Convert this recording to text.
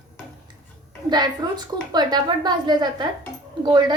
Dry fruits खूप पटापट भाजले जातात. गोल्डन.